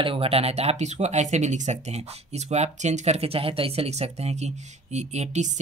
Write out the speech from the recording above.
को घटाना है। तो आप इसको ऐसे भी लिख सकते हैं, इसको आप चेंज करके चाहे तो ऐसे लिख सकते हैं कि 80।